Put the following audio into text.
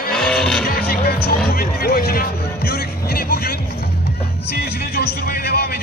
Gerçekten çok kuvvetli bir makine. Yörük yine bugün seyircileri coşturmaya devam ediyor.